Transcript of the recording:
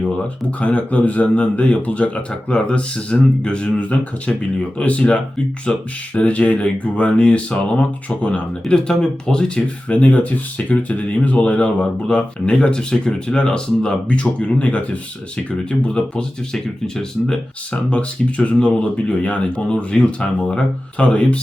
Bu kaynaklar üzerinden de yapılacak ataklar da sizin gözünüzden kaçabiliyor. Dolayısıyla 360 dereceyle güvenliği sağlamak çok önemli. Bir de tabii pozitif ve negatif security dediğimiz olaylar var. Burada negatif security'ler aslında birçok ürün negatif security. Burada pozitif security içerisinde sandbox gibi çözümler olabiliyor. Yani onu real time olarak tarayıp.